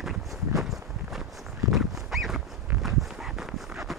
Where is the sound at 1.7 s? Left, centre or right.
Centre.